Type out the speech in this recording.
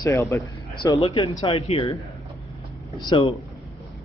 Sale, but so look inside here. So.